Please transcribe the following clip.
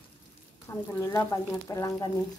Alhamdulillah banyak pelanggan nih.